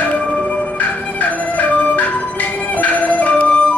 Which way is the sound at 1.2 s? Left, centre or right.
Left.